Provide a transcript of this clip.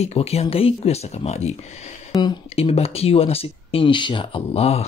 Wakihangaika kuyasaka maji. Imebakiwa na siku insha Allah.